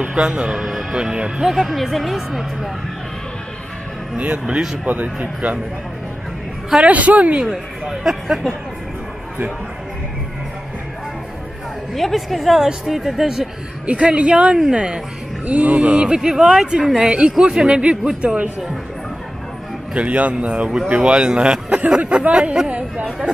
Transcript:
В камеру, то нет. Ну а как мне залезть на тебя? Нет, ближе подойти к камере. Хорошо, милый. Ты. Я бы сказала, что это даже и кальянная, и Ну да. выпивательная, и кофе на бегу тоже. Кальянная, выпивальная. Выпивальная, да.